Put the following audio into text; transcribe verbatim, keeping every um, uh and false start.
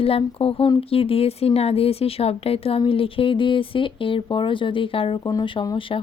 দিলাম, কখন কি দিয়েছি না দিয়েছি সবটাই তো আমি লিখেই দিয়েছি। এরপরও যদি কারোর কোনো সমস্যা।